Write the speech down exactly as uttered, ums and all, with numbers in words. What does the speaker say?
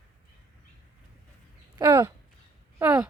ആ ആ.